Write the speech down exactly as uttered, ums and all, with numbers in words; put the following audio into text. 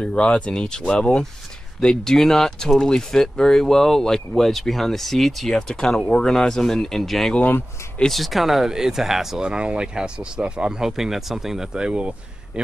Rods in each level. They do not totally fit very well, like wedged behind the seats. You have to kind of organize them and, and jangle them. It's just kind of, it's a hassle, and I don't like hassle stuff. I'm hoping that's something that they will